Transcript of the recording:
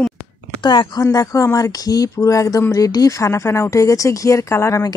তো এখন দেখো আমার ঘি পুরো একদম রেডি, ফেনা ফেনা উঠে গেছে ঘিয়ের কালার। আমি।